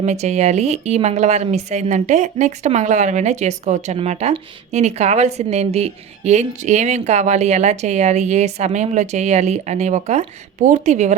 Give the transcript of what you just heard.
చేయాలి. ఈ మంగళవారం మిస్ అయిందంటే నెక్స్ట్ మంగళవారమైనా చేసుకోవచ్చు అనమాట. దీనికి కావాల్సింది ఏంది, ఏమేం కావాలి, ఎలా చేయాలి, ఏ సమయంలో చేయాలి అనే ఒక పూర్తి వివరం.